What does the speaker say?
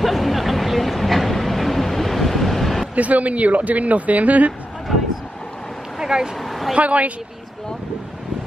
Just filming you lot doing nothing. Hi guys. Hi guys. Hi guys. Vlog.